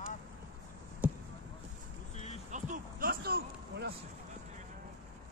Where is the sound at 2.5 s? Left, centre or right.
Right.